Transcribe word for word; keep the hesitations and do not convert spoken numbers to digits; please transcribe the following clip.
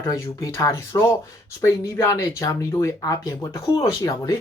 အတွက်ယူပေးထားတယ်ဆိုတော့စပိန်နည်းပြနဲ့ဂျာမနီတို့ရဲ့အားပြိုင်ပွဲတခုတော့ရှိတာပေါ့လေ။